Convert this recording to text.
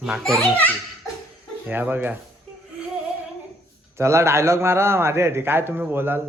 माकड मुशी ह्या बघा. चला, डायलॉग मारा ना माझ्यासाठी. काय तुम्ही बोलाल?